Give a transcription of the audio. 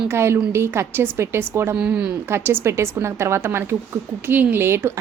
వంకాయలు ఉండి కట్ చేసి పెట్టేసుకున్న తర్వాత మనకి కుకింగ్ లేట్.